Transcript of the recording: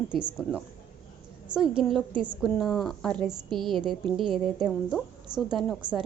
తీసుకుందాం. సో ఈ గిన్నెలోకి తీసుకున్న ఆ రెసిపీ ఏదైతే పిండి ఏదైతే ఉందో సో దాన్ని ఒకసారి.